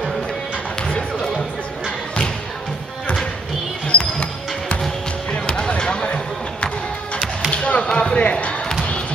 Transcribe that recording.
パワープレー。